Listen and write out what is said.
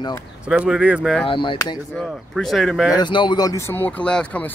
So that's what it is, man. All right, Mike. Thanks, man. Appreciate it, man. Let us know we're gonna do some more collabs coming.